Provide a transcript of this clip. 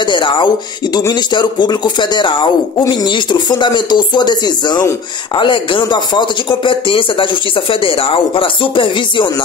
Federal e do Ministério Público Federal. O ministro fundamentou sua decisão alegando a falta de competência da Justiça Federal para supervisionar